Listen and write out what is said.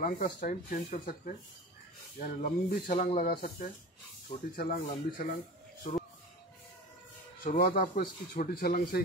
छलांग का style change कर सकते हैं, यानी लंबी छलांग लगा सकते हैं, छोटी छलांग, लंबी छलांग। शुरुआत आपको इसकी छोटी छलांग से ही।